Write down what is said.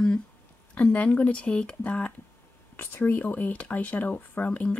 I'm then going to take that 308 eyeshadow from